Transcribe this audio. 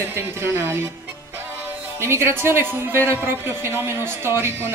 Settentrionali. L'emigrazione fu un vero e proprio fenomeno storico.